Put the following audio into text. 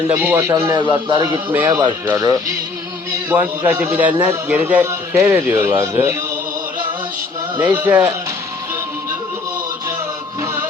Bu vatanın evlatları gitmeye başladı. Bu hakikati bilenler geride seyrediyorlardı. Neyse.